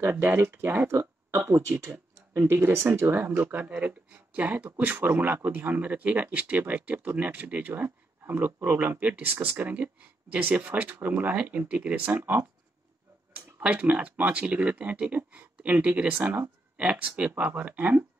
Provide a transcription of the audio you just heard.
का डायरेक्ट क्या है तो अपोजिट है। इंटीग्रेशन जो है हम लोग का डायरेक्ट क्या है, तो कुछ फॉर्मूला को ध्यान में रखिएगा step by step. तो नेक्स्ट डे जो है हम लोग प्रॉब्लम पे डिस्कस करेंगे। जैसे फर्स्ट फॉर्मूला है integration of, first में आज 5 ही लिख देते हैं, ठीक है। तो integration of x पे पावर एन।